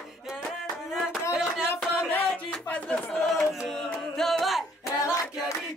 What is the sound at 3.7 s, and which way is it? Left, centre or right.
Music, centre.